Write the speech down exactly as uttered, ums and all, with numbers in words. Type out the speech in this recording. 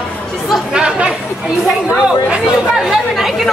She's like, you say no. I need you got lemon. I ain't get no.